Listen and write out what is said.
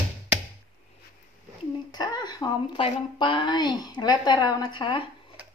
นี่ค่ะหอมใส่ลงไป แล้วแต่เรานะคะ